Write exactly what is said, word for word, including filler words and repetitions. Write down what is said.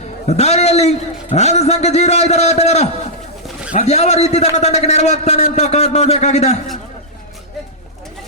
ದಾಳಿಯಲ್ಲಿ ಆದ ಸಂಖ್ಯೆ ಜೀರೋ ಐದರ ಆಟಗಾರ ಅದ್ಯಾವ ರೀತಿ ತನ್ನ ತಂಡಕ್ಕೆ ನೆರವಾಗ್ತಾನೆ ಅಂತ ಕಾದ್ ನೋಡ್ಬೇಕಾಗಿದೆ.